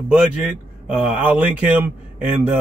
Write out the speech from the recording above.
Budget. I'll link him and